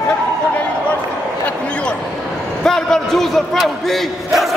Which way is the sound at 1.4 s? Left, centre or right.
Centre.